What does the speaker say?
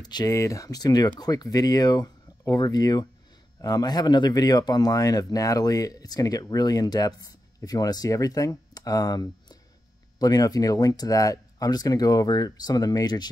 Jade. I'm just going to do a quick video overview. I have another video up online of Natalie. It's going to get really in-depth if you want to see everything. Let me know if you need a link to that. I'm just going to go over some of the major